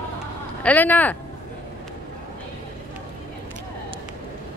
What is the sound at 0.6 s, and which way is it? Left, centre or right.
Speech, centre.